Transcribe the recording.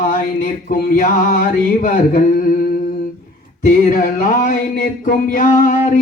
நிற்கும் யார் இவர்கள், திரளாய் நிற்கும் யார்.